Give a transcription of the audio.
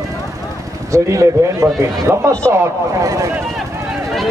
JD 11 Barbil लंबा shot.